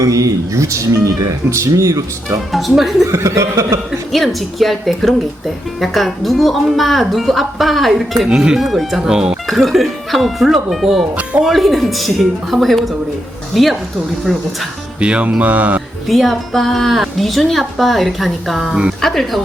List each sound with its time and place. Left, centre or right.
0.0 s speech: right
1.5 s speech: right
2.5 s a woman's voice: centre
3.1 s speech: right
4.1 s a woman's voice: centre
8.3 s speech: centre
8.5 s a woman's voice: centre
11.2 s mantra: right
11.4 s a woman's voice: centre
15.0 s mantra: centre
16.0 s a woman's voice: centre